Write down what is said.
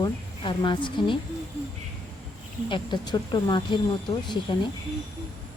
আর মাঝখানে একটা ছোট্ট মাঠের মতো, সেখানে।